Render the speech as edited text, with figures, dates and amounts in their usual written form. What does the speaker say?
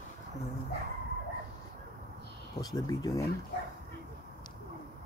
So, pause the video again.